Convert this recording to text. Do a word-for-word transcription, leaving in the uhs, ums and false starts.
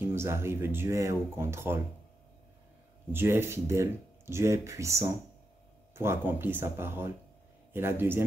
Qui nous arrive, Dieu est au contrôle. Dieu est fidèle, Dieu est puissant pour accomplir sa parole. Et la deuxième